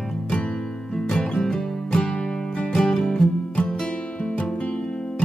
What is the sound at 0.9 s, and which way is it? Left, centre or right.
Music, centre.